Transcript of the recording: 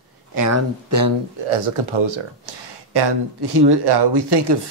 and then as a composer. And we think of